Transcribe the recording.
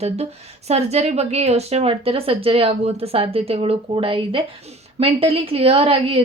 Surgery ಬಗ್ಗೆ ಯೋಚನೆ ಮಾಡ್ತೀರಾ, ಸರ್ಜರಿ ಆಗುವಂಥ ಸಾಧ್ಯತೆಗಳು ಕೂಡ ಇದೆ. ಮೆಂಟಲಿ ಕ್ಲಿಯರ್ ಆಗಿ.